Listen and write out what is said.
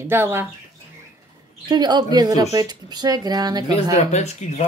Dała. Czyli obie zdrapeczki przegrane, Dwie zdrapeczki, dwa.